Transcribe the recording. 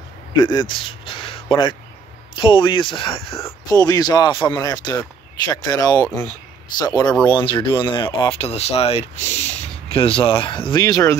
It's when I pull these off, I'm gonna have to check that out and set whatever ones are doing that off to the side, because these are